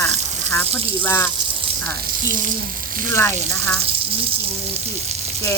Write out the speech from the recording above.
นะคะ พอดีว่า กิ่งอยู่ไร่นะคะ มีกิ่งหนึ่งที่แก่